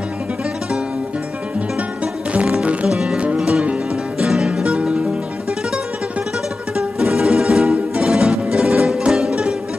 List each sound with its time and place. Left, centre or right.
2.3 s music: right
2.9 s music: centre
6.8 s music: centre